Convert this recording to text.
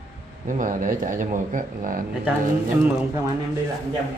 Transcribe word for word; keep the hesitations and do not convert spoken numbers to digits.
Nếu mà để chạy cho mượt á là anh Để cho anh, em mượn xong anh em đi lại vòng.